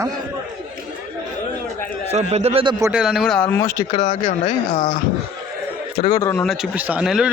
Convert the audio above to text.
So పెద్ద పెద్ద పొట్టేలు అన్నీ కూడా ఆల్మోస్ట్ ఇక్కడ దాకే ఉన్నాయి. ఇక్కడ కూడా రెండు ఉన్నాయి, చూపిస్తా. నెల్లూరు.